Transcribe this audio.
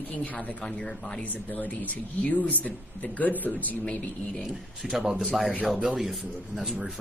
Wreaking havoc on your body's ability to use the good foods you may be eating. So you talk about the bioavailability of food, and that's what we're referring.